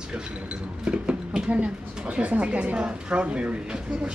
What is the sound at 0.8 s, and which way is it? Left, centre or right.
Speech, right.